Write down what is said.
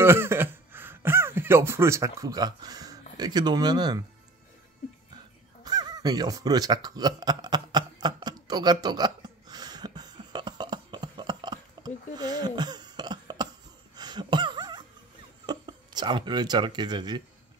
옆으로 자꾸 가. 이렇게 놓으면은 옆으로 자꾸 가. 또 가, 또 가. 왜 그래? 잠을 왜 저렇게 자지?